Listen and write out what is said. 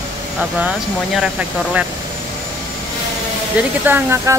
Apa semuanya reflektor LED. Jadi kita ngakal.